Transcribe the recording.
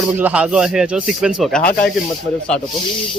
बघू शकता, हा जो आहे याच्यावर सिक्वेन्स वर्क आहे. हा काय किंमत मध्ये स्टार्ट होतो?